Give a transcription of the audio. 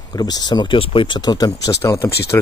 Kdo by se se mnou chtěl spojit přes tenhle ten přístroj,